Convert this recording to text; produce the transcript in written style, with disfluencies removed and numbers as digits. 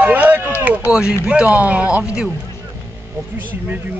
Ouais, Coco. Oh, j'ai le but en vidéo. En plus, il met du